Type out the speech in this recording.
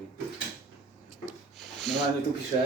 Normalnie tu piszę.